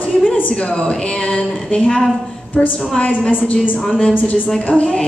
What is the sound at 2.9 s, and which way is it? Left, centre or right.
Speech, left.